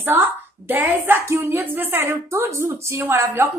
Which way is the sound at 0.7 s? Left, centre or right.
Right.